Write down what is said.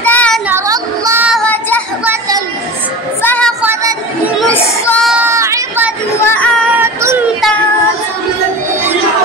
نرى الله جهرة فأخذتكم الصاعقة وأنتم تنظرون.